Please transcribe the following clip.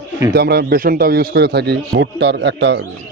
তো আমরা বেসনটাও ইউজ করে থাকি। ভুট্টার একটা